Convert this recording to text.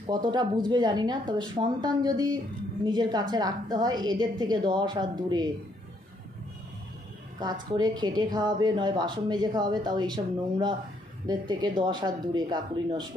কতটা বুঝবে জানি না, তবে সন্তান যদি নিজের কাছে রাখতে হয় এদের থেকে 10 হাত দূরে। কাজ করে খেটে খাওয়াবে, নয় বাসন মেজে খাওয়াবে, তাও এইসব নোংরাদের থেকে 10 হাত দূরে। কাকুলি নস্কর।